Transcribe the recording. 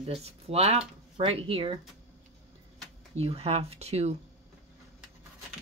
This flap right here, you have to